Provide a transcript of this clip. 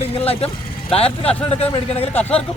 ഇങ്ങനെയുള്ള item direct കർഷകർ എടുക്കാൻ മേടിക്കണമെങ്കിൽ കർഷകർക്കും.